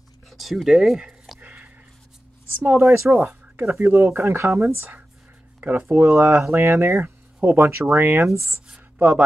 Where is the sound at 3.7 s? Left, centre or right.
Right.